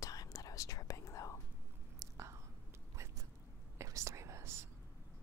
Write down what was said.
Time that I was tripping though, with it was three of us.